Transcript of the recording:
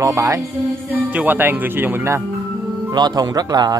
Loa bãi chưa qua tay người sử dụng Việt Nam. Loa thùng rất là.